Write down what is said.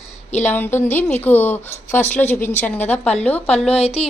ఇలా ఉంటుంది. మీకు ఫస్ట్లో చూపించాను కదా పళ్ళు. పళ్ళు అయితే.